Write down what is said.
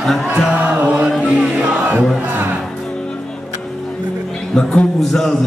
אתה או אני או אתה. מקום מוזר זה.